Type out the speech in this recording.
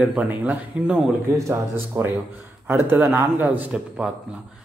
பண்ணிங்களா இன்னும் உங்களுக்கு சார்ஜஸ் குறையும். அடுத்ததாக நான்காவது ஸ்டெப் பார்க்கலாம்.